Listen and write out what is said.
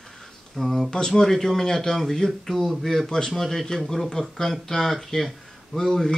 Посмотрите у меня там в Ютубе, посмотрите в группах ВКонтакте, вы увидите.